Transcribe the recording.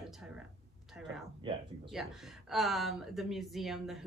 The Tyrrell. Yeah, I think that's what it is. The museum, the